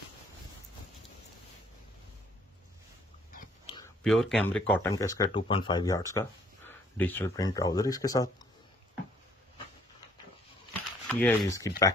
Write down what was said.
Pure cambric cotton का इसका 2.5 yards का digital print trouser इसके साथ। ये है इसकी बैक।